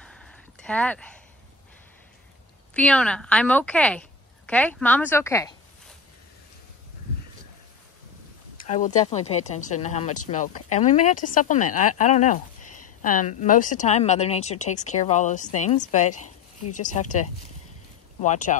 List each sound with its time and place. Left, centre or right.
0.0 s a sound: centre
2.7 s a woman's voice: centre
8.6 s speech: left
16.6 s speech: left
16.9 s speech: left